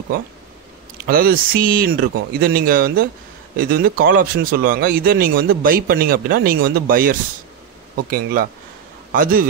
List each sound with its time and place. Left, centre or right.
1.0 s speech: right